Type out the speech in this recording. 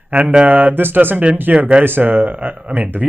And this doesn't end here, guys. I mean, the